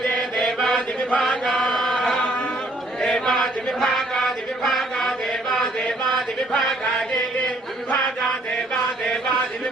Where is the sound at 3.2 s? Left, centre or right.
Centre.